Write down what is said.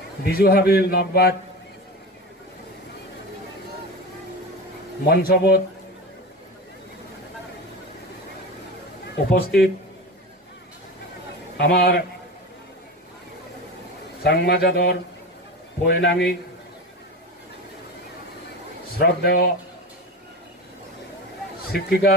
Biju habil nokbaj monchobot uposthit amar Changma jador poinangi shroddheyo sikkika.